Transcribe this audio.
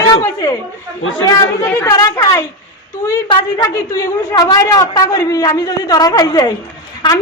কইছে যে আমি যদি ধরা খাই, তুই বাজি থাকি তুই এগুলো সবাই হত্যা করবি, আমি যদি ধরা খাই যাই। আমি।